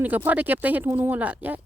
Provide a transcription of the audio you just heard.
นี่ก็พอได้เก็บแต่เห็ดหูหนูล่ะยาย